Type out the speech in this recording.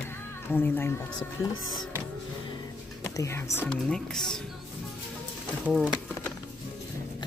Only $9 a piece. They have some NYX. The whole